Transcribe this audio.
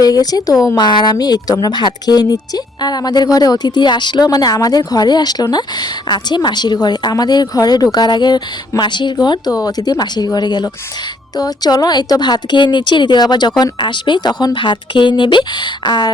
হয়ে গেছে। তো মা আর আমি এই তো আমরা ভাত খেয়ে নিচ্ছি। আর আমাদের ঘরে অতিথি আসলো, মানে আমাদের ঘরে আসলো না, আছে মাসির ঘরে। আমাদের ঘরে ঢোকার আগে মাসির ঘর, তো অতিথি মাসির ঘরে গেল। তো চলো এই তো ভাত খেয়ে নিচ্ছি। ঋতিকা বাবা যখন আসবে তখন ভাত খেয়ে নেবে। আর।